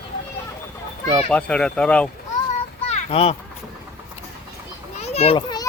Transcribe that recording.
તો પાછળ તળાવ. હા, બોલો.